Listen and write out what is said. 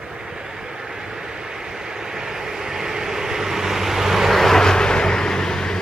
(no speech)